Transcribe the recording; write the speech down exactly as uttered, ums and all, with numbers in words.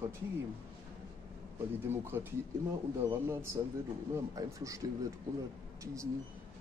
Demokratie geben, weil die Demokratie immer unterwandert sein wird und immer im Einfluss stehen wird unter diesen.